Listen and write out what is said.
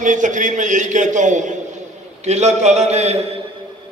अपनी तकरीर में यही कहता हूँ कि अल्लाह ताला ने।